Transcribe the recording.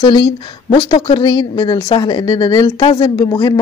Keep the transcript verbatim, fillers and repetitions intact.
مستقرين، من السهل إننا نلتزم بمهمة.